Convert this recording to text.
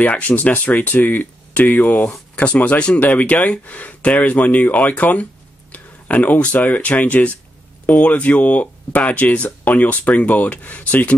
The actions necessary to do your customization. There we go. There is my new icon, and also it changes all of your badges on your springboard, so you can